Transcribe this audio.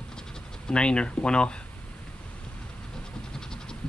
Niner, one off.